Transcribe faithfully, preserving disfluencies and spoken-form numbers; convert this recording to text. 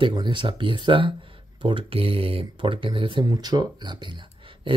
Con esa pieza porque, porque merece mucho la pena.